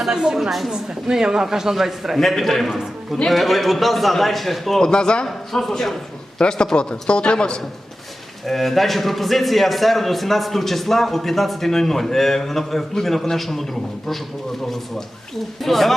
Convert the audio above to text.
На 17. Ну, ні, вона каже на 23. Не підтримано. Одна за, далі хто? Одна за? Решта проти. Хто утримався? Далі пропозиція в середу 17 числа о 15:00 в клубі на Конечному другому. Прошу проголосувати. Я